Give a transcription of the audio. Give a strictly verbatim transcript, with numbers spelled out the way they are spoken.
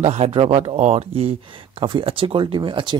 हैदराबाद और ये काफ़ी अच्छे क्वालिटी में अच्छे।